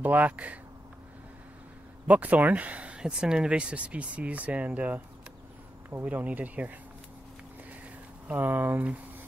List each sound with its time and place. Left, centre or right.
0.0 s speech: right
2.0 s speech: right
8.3 s speech: right